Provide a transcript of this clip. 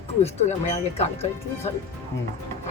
Gusto na maya ke kan kai ti sari.